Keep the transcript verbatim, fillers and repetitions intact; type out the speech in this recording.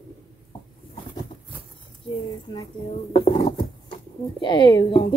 Just knocked it over. Okay, we're gonna